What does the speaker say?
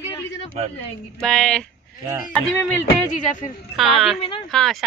Bye. शादी में मिलते हैं जीजा फिर। हाँ। शादी में ना। हाँ।